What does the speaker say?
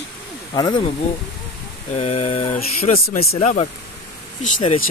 Anladın mı? Bu şurası mesela bak vişne reçeli.